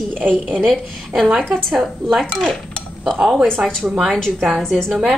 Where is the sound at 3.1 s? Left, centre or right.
Centre.